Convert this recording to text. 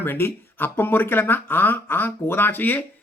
വേണ്ടി അപ്പം മുറിക്കലെന്ന ആ കൂദാശയെ